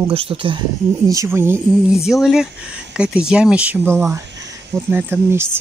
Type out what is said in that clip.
Долго что-то ничего не делали. Какая-то ямища была вот на этом месте.